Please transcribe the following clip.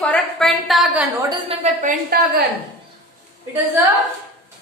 For a pentagon. What is meant by pentagon? It is a